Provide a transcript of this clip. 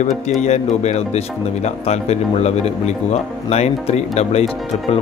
25,000 രൂപയാണ് ഉദ്ദേശിക്കുന്ന വില. താല്പര്യമുള്ളവർ വിളിക്കുക 9388.